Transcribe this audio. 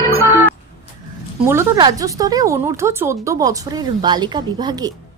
মূলত রাজ্য স্তরে অনূর্ধ্ব 14 বছরের বালিকা বিভাগে।